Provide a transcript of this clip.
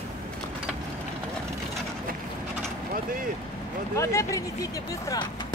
Воды! Воды! Воды принесите быстро!